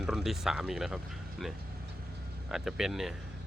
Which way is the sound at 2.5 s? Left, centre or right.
Centre.